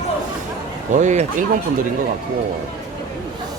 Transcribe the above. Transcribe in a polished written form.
거의 일본 분들인 것 같고.